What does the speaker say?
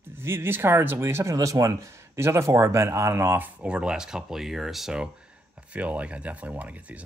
These cards, with the exception of this one, these other four have been on and off over the last couple of years, so I feel like I definitely want to get these.